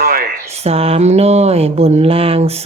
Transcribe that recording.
สามน้อยบนล่าง